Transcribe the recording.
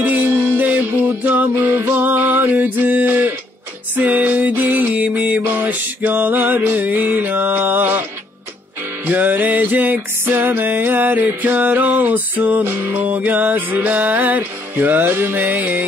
Kaderimde bu da mı vardı? Sevdiğimi başkalarıyla göreceksem eğer kör olsun bu gözler, görmeye.